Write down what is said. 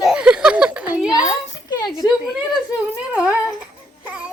ಸುಮ್ಮನಿರು ಸುಮ್ಮನಿರು.